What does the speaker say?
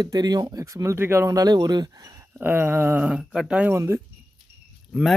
தெரியும், எக்ஸ் மிலிட்ரிக்காரங்கனாலே ஒரு கட்டாயம் வந்து.